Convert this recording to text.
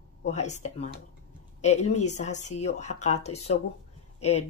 Oo ha isticmaalo, ilmihiisa ha siiyo, ha qaato isagu.